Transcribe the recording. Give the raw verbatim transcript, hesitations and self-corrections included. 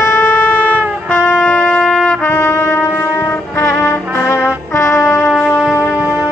(no speech)